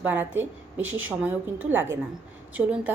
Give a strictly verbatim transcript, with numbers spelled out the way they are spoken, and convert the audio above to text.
বানাতে বেশি সময়ও কিন্তু লাগে না। চলুন।